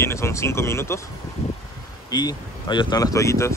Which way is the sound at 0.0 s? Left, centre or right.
Centre.